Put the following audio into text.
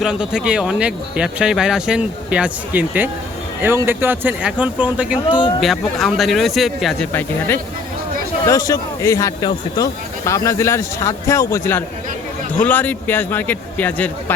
দূরান্ত থেকে অনেক ব্যবসায়ী বাইরে আসেন পেঁয়াজ কিনতে এবং দেখতে পাচ্ছেন এখন পর্যন্ত কিন্তু ব্যাপক আমদানি রয়েছে পেঁয়াজের পাইকারি হাটে। দর্শক, এই হাটটা অবস্থিত পাবনা জেলার সাথিয়া উপজেলার ধুলাউড়ি পেঁয়াজ মার্কেট পেঁয়াজের।